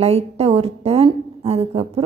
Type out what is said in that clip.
லைட்டாக ஒரு டேர்ன், அதுக்கப்புறம்.